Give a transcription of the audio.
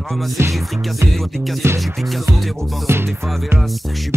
Ramassé, j'ai fricassé, toi t'es cassé, je suis Picasso, t'es Robinson, t'es favelas. Je suis.